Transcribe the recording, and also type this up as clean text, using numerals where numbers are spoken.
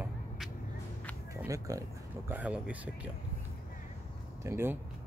Aqui é o mecânico. Meu carro é logo esse aqui, ó. Entendeu?